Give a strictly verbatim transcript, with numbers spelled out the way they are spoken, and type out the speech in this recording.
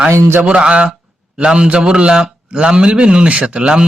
আইন জবর আ, লাম জবর লা, লাম মিলবে নুনের সাথে, লাম।